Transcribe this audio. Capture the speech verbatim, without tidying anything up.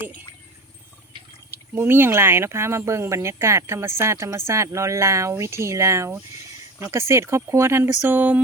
บ่มีหยังหลายเนาะพามาเบิ่งบรรยากาศธรรมชาติธรรมชาติเนาะลาววิถีลาว เนาะเกษตรครอบครัวท่านผู้ชม